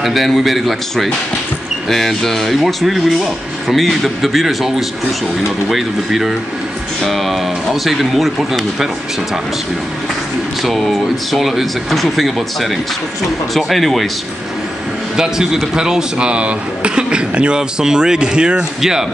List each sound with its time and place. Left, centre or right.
0.0 s speech: centre
10.6 s speech: centre
15.1 s speech: centre